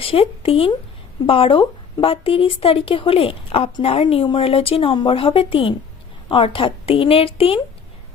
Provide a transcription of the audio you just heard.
3, 12 বা 30 তারিখে হলে আপনার নিউমেরোলজি নম্বর হবে 3, অর্থাৎ 3-এর 3।